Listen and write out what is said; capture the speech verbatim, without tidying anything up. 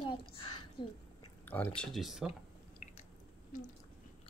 안에 치즈 있어?